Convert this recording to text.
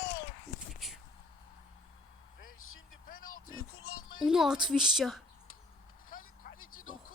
Ve şimdi penaltıyı kullanmaya Onu at Visca. Kaleci.